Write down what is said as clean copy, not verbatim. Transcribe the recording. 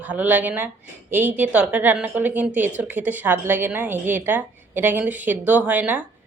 ভালো লাগে না। এই দিয়ে তরকারি রান্না করলে কিন্তু এঁচোড় খেতে স্বাদ লাগে না। এই যে এটা কিন্তু সেদ্ধ হয় না।